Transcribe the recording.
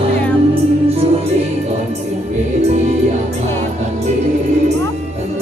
ชูลีก่อนขึ้นเวทีอย่าพากันลืม